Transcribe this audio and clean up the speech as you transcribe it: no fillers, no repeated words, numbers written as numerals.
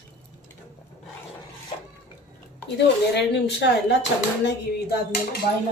ಇದು 2 ನಿಮಿಷ ಎಲ್ಲ ಚೆನ್ನಾಗಿ ಇದಾದಮೇಲೆ ಬಾಯ್ಲ್.